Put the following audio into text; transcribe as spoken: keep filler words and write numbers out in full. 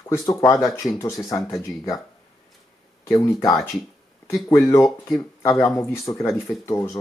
Questo qua da centosessanta giga, che è un Hitachi, che è quello che avevamo visto che era difettoso.